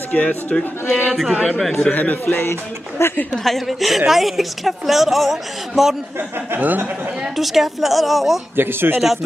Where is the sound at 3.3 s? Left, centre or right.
Centre.